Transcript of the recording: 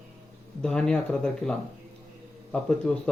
10 आणि 11 तारखेला आपत्ती.